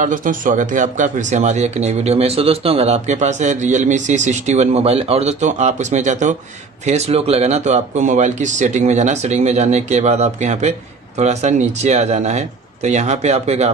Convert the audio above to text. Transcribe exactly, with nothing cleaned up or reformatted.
दोस्तों स्वागत है आपका फिर से हमारी एक नई वीडियो में। सो दोस्तों अगर आपके पास है Realme C sixty one mobile और दोस्तों आप उसमें चाहते हो फेस लॉक लगाना तो आपको मोबाइल की सेटिंग में जाना। सेटिंग में जाने के बाद आपके यहाँ पे थोड़ा सा नीचे आ जाना है। तो यहाँ पे आपको एक।